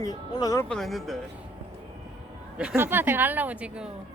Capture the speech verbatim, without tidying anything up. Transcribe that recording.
올라갈 뻔했는데. 아빠한테 가려고 지금.